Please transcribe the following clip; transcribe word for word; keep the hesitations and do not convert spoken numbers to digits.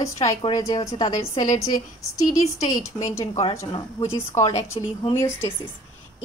Try করে যে হচ্ছে তাদের সেলের যে steady state maintain করার জন্য, which is called actually homeostasis.